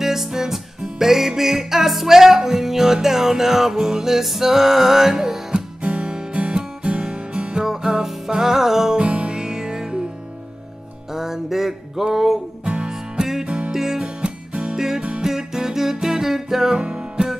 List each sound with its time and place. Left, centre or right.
0.0 s music: centre
5.8 s music: right
7.6 s music: centre
9.0 s music: right
11.1 s music: centre
12.6 s music: right; by 14.0 s centre
14.0 s music: right
14.8 s music: centre
16.7 s music: right